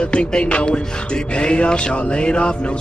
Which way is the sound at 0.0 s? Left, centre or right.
Left.